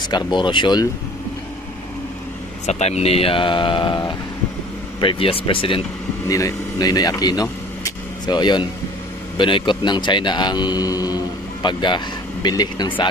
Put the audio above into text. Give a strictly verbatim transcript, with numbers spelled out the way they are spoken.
Scarborough Shoal sa time ni uh, previous President Ninoy, Noynoy Aquino. So ayun, binoykot ng China ang pagbili ng saging.